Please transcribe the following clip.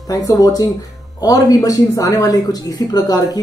Thanks for watching. और भी machines आने वाले कुछ इसी प्रकार की।